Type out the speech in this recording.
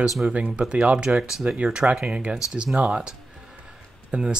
is moving, but the object that you're tracking against is not. And the